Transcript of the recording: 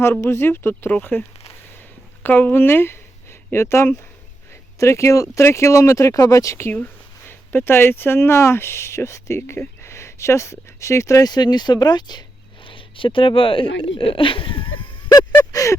Гарбузів тут трохи, кавуни і отам 3 кілометри кабачків. Питається, нащо стільки? Зараз ще їх треба сьогодні собрати. Ще треба.